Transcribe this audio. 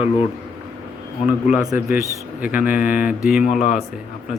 Load অনেকগুলো আছে, বেশ এখানে ডিমওয়ালা আছে। আপনার।